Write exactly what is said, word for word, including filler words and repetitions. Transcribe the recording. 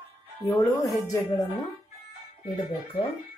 ಏಳು ಹೆಜ್ಜೆಗಳನ್ನು ಇಡಬೇಕು.